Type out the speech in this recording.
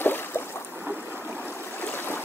(no speech)